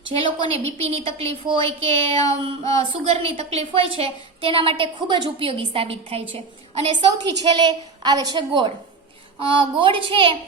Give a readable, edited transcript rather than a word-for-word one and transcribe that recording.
જે લોકોને બીપીની તકલીફ હોય કે સુગરની તકલીફ હોય છે તેના માટે ખૂબ જ ઉપયોગી સાબિત થાય છે. અને સૌથી છેલ્લે આવે છે ગોળ. ગોળ છે.